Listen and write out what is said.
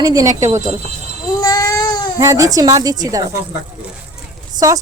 পানি দিন একটা বোতল। হ্যাঁ দিচ্ছি মা, দিচ্ছি, দাও। সস।